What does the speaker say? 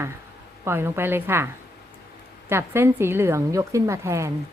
ปล่อยลงไปเลยค่ะ จับเส้นสีเหลืองยกขึ้นมาแทน